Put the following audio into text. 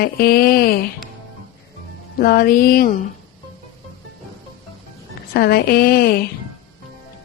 เอ ลอลิง สระเอ